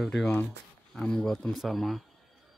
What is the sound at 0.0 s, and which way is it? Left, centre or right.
Speech, centre.